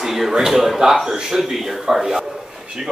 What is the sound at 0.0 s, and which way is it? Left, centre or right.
A man's voice, centre.